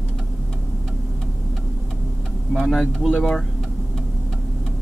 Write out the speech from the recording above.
Van Nuys Boulevard.